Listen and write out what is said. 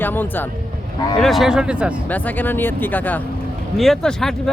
কেমন চান? এটা 66 চাষ। বেচা কেনা নিয়ত কি কাকা? নিয়ে তো 60।